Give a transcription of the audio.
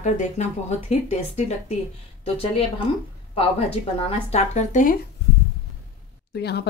कर देखना, बहुत ही टेस्टी लगती है। तो चलिए अब हम पाव भाजी बनाना स्टार्ट करते हैं। तो यहाँ पर।